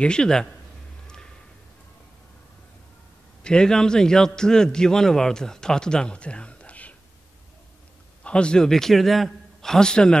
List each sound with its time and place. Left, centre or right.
0.0 s a man's voice: centre
1.0 s a sound: centre
3.4 s a man's voice: centre
8.2 s a man's voice: centre